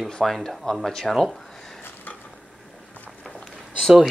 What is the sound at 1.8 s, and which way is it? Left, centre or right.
Mechanisms, left.